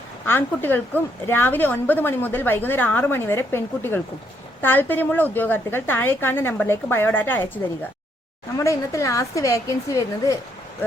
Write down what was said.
ആൺകുട്ടികൾക്കും രാവിലെ 9 മണി മുതൽ വൈകുന്നേരം 6 മണി വരെ പെൺകുട്ടികൾക്കും. താല്പര്യമുള്ള ഉദ്യോഗാർത്ഥികൾ താഴെ കാണുന്ന നമ്പറിലേക്ക് ബയോഡാറ്റ അയച്ചു തരിക. നമ്മുടെ ഇന്നത്തെ ലാസ്റ്റ് വേക്കൻസി വരുന്നത്.